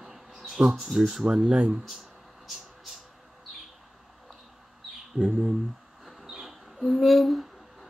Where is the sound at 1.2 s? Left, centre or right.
Centre.